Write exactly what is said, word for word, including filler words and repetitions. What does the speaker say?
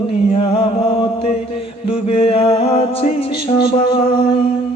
নিয়ামতে ডুবে আছি সবাই।